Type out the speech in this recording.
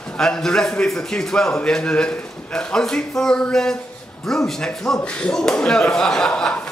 And the rest of it for Q12 at the end of the... Or is it for Bruges next month? Who knows?